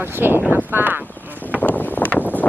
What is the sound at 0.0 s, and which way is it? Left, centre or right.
Speech, right.